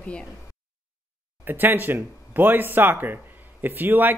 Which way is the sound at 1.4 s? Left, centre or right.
Right.